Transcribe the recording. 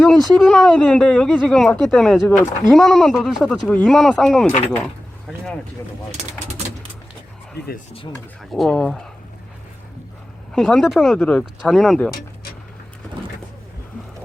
비용이 12만 원이 되는데 여기 지금 왔기 때문에 지금 2만 원만 더 주셔도 지금 2만 원 싼 겁니다 지금. 사진 하나 찍어도 봐도 밑에서 친구들 사진. 와. 형 반대편으로 들어요. 잔인한데요.